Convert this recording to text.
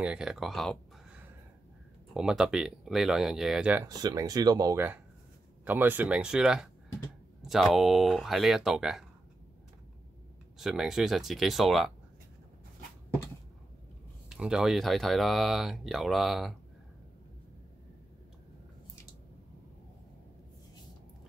嘅，其實個盒冇乜特別，呢兩樣嘢嘅啫，說明書都冇嘅。咁佢說明書咧就喺呢一度嘅，說明書就自己掃啦。咁就可以睇睇啦，有啦。